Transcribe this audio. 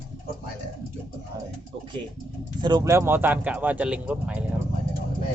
รถใหม่แหละจบปัญหาเลย โอเค สรุปแล้วหมอตาลกะว่าจะเล็งรถใหม่เลยครับ รถใหม่แน่นอนแม่